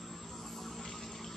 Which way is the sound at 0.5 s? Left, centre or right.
Centre.